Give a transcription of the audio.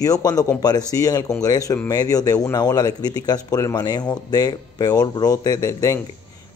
Cuando comparecía en el Congreso en medio de una ola de críticas por el manejo del peor brote del dengue.